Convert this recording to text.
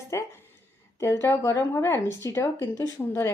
তেলটাও গরম হবে আর মিষ্টিটাও কিন্তু সুন্দর।